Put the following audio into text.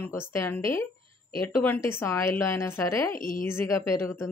వస్తే అండి, ఎటువంటి సాయిల్లో అయినా సరే ఈజీగా పెరుగుతుంది.